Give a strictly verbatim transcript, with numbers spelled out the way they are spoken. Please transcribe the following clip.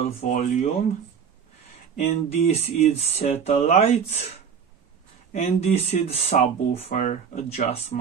Volume, and this is satellites, and this is subwoofer adjustment.